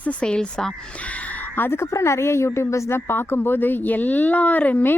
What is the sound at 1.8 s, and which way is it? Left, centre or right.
Speech, left.